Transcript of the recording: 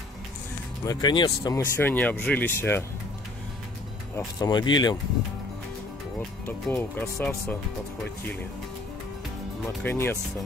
Наконец-то мы сегодня обжились автомобилем. Вот такого красавца подхватили. Наконец-то.